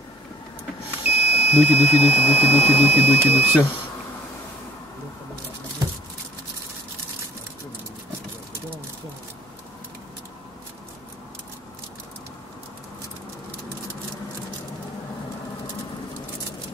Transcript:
Дуйте, дуйте, дуйте, дуйте, дуйте, дуйте, дуйте, дуйте. Все.